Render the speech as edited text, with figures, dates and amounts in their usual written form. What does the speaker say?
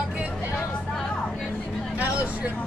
Atlas shrimp.